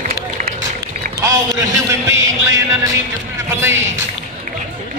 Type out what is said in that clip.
All with a human being laying underneath the trampoline.